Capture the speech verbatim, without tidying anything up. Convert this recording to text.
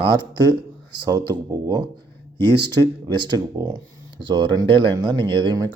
North சவுத்துக்கு போவோம், east வெஸ்ட்டுக்கு போவோம். So ரெண்டே லைன் தான், நீங்கள் எதையுமே.